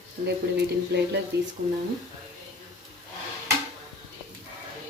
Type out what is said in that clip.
ఇంకా ఇప్పుడు వీటిని ప్లేట్లోకి తీసుకుందాము.